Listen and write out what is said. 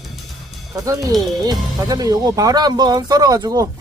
가자미 요거 바로 한번 썰어가지고.